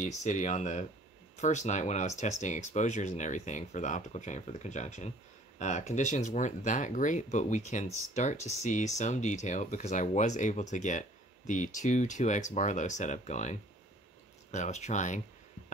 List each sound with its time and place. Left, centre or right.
0.2 s speech: left